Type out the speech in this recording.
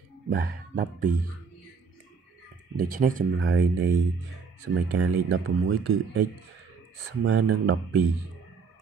បាទ12។ ដូច្នេះចម្លើយនៃសមីការលេខ16គឺ x ស្មើនឹង12។